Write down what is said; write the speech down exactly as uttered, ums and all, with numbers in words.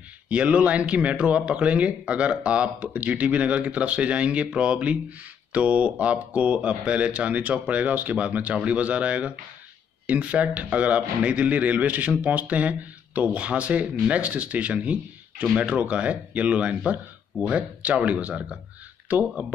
Yellow line की metro आप पकड़ेंगे अगर आप जीटीबी नगर की तरफ से जाएंगे प्रॉब्ली, तो आपको पहले चांदनी चौक पड़ेगा, उसके बाद में चावड़ी बाज़ार आएगा। इनफैक्ट अगर आप नई दिल्ली रेलवे स्टेशन पहुंचते हैं तो वहाँ से नेक्स्ट स्टेशन ही जो मेट्रो का है येलो लाइन पर, वो है चावड़ी बाज़ार का। तो।